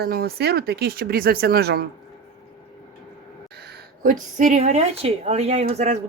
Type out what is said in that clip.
Сиру, такий, щоб різався ножом. Хоч сир і гарячий, але я його зараз буду.